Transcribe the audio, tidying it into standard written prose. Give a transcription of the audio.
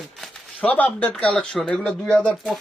সব update collection এগুলো 2025।